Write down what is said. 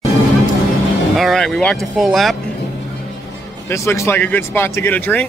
All right, we walked a full lap. This looks like a good spot to get a drink.